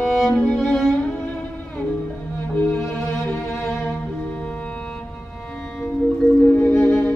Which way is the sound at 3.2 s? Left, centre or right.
Centre.